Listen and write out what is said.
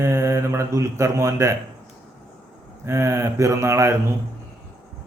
നമ്മുടെ ദുൽഖർ മോന്റെ പിറന്നാളായിരുന്നു.